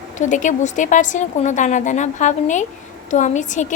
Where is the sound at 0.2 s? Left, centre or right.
Left.